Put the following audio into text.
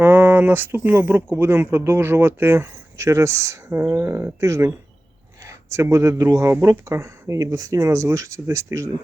А наступну обробку будемо продовжувати через тиждень. Це буде друга обробка, і до цвітіння у нас залишиться десь тиждень.